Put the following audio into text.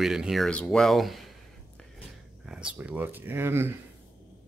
In here as well as we look in.